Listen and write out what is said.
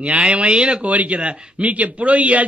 న్యాయమైన కోరికరా, మీకెప్పుడో ఇయ్యాల్సి.